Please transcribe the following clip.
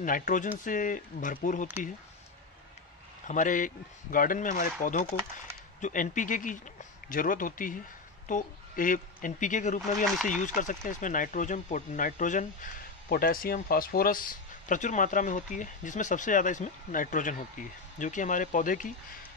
Nitrogen से भरपूर होती है। हमारे गार्डन में हमारे पौधों को जो NPK की ज़रूरत होती है तो ये NPK के रूप में भी हम इसे यूज कर सकते हैं। इसमें nitrogen, potassium, phosphorus प्रचुर मात्रा में होती है, जिसमें सबसे ज़्यादा इसमें नाइट्रोजन होती है, जो कि हमारे पौधे की।